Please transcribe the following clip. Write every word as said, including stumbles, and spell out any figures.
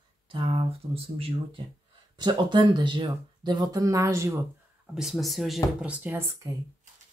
dál v tom svém životě. Protože o ten jde, že jo? Jde o ten náš život, aby jsme si ho žili prostě hezký.